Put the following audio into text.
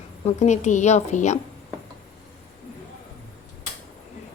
നമുക്കിനി തീ ഓഫ് ചെയ്യാം.